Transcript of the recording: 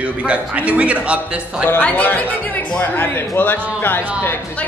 Because I think we can up this to like. I think we can do extreme. More epic. We'll let you guys pick.